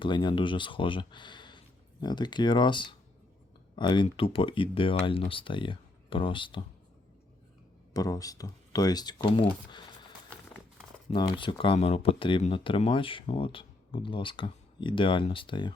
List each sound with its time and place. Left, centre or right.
0.0 s speech: centre
7.9 s speech: centre
10.2 s a sound: centre
11.1 s speech: centre